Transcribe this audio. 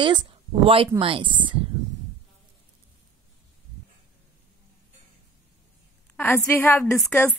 Is white mice. As we have discussed